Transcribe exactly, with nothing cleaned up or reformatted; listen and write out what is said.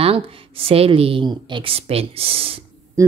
Selling expense.